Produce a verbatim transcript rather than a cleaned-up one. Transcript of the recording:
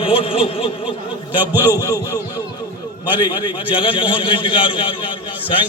కోట్లు డబ్బులు మరి జగన్మోహన్ రెడ్డి గారు.